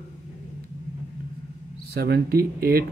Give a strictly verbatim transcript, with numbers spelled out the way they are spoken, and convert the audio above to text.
seventy eight.